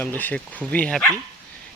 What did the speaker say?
যে সে খুবই হ্যাপি।